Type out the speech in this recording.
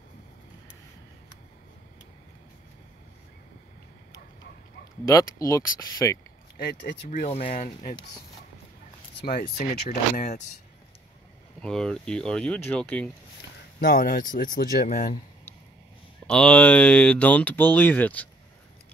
That looks fake. It's real, man. It's my signature down there. That's. Are you joking? No, it's legit, man. I don't believe it.